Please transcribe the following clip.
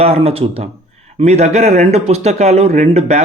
ఉదాహరణ చూద్దాం. మీ దగ్గర 2 పుస్తకాలు, 2 బ్యాగులు.